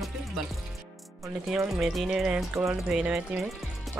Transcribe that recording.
බලමු. ඔන්න ඉතින් යාළුවනේ මේ තියෙන රෑන්ක් ඔයාලට පේනවා ඇති මේ.